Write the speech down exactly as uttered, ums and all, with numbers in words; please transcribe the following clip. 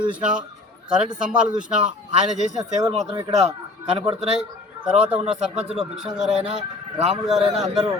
చూసినా, కరెంటు స్తంభాలు చూసినా ఆయన చేసిన సేవలు మాత్రం ఇక్కడ కనపడుతున్నాయి. తర్వాత ఉన్న సర్పంచులు భిక్షం గారైనా, రాములు గారైనా అందరూ.